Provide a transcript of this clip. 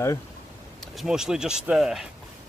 Now it's mostly just